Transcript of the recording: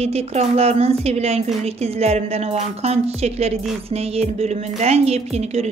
Ekranlarının sevilen günlük dizilerinden olan Kan Çiçekleri dizisinin yeni bölümünden yepyeni görüntüler.